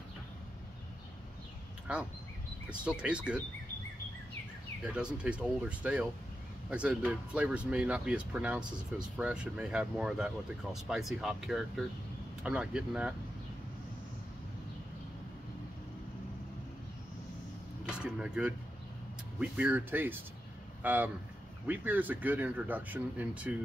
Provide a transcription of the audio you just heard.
Oh, it still tastes good. Yeah, it doesn't taste old or stale. Like I said, the flavors may not be as pronounced as if it was fresh. It may have more of that, what they call spicy hop character. I'm not getting that. I'm just getting a good wheat beer taste. Wheat beer is a good introduction into